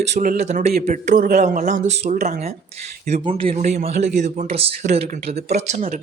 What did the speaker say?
சூழலில் தன்னுடைய பெற்றோர்கள் அவங்கெல்லாம் வந்து சொல்கிறாங்க, இது போன்று என்னுடைய மகளுக்கு இது போன்ற சிஹ்ர் இருக்கின்றது, பிரச்சனை இருக்குது.